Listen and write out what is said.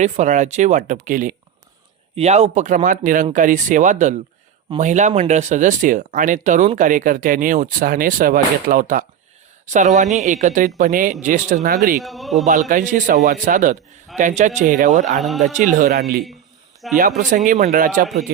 फराळाचे वाटप केले. या उपक्रमात निरंकारी सेवा दल, महिला मंडळ सदस्य आणि तरुण कार्यकर्त्यांनी उत्साहाने सहभाग घेतला होता. सर्वांनी एकत्रितपणे ज्येष्ठ नागरिक व बालकांशी संवाद साधत त्यांच्या चेहऱ्यावर आनंदाची लहर आणली. या प्रसंगी मंडळाच्या.